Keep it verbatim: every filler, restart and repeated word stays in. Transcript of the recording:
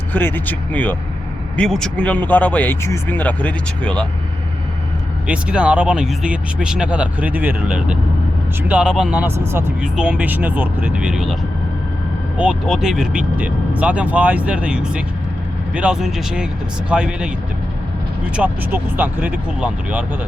Kredi çıkmıyor. Bir buçuk milyonluk arabaya iki yüz bin lira kredi çıkıyor la. Eskiden arabanın yüzde yetmiş beşine kadar kredi verirlerdi. Şimdi arabanın anasını satayım yüzde on beşine zor kredi veriyorlar. O, o devir bitti. Zaten faizler de yüksek. Biraz önce şeye gittim, Skywell'e gittim. üç altmış dokuzdan kredi kullandırıyor arkadaş.